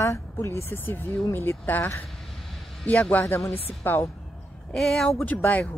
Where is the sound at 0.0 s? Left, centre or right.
Left.